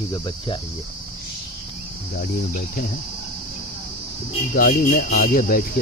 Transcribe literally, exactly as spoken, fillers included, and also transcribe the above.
का बच्चा है ये, गाड़ी में बैठे हैं, गाड़ी में आगे बैठ के।